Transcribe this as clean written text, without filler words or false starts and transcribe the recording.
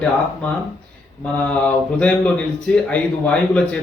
ఆత్మ మన హృదయంలో నిలిచి 5 వాయువుల చేత.